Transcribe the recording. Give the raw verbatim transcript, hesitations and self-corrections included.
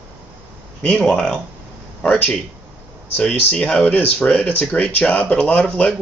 Meanwhile, Archie. So you see how it is, Fred. It's a great job, but a lot of legwork.